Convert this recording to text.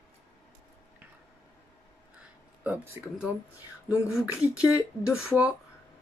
Hop, c'est comme ça. Donc vous cliquez deux fois.